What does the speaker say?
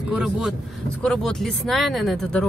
Скоро будет лесная, наверное, эта дорога.